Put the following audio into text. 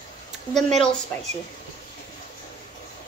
The middle's spicy.